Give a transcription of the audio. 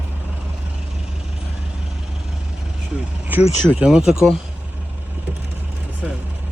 Чуть-чуть, а ну тако. Все.